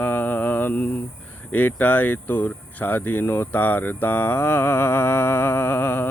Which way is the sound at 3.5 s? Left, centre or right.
Left.